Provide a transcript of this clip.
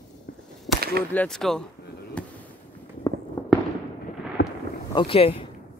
Gut, let's go. Okay.